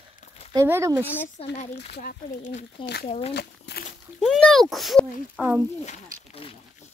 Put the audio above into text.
They made a mistake. And it's somebody's property and you can't go in. No.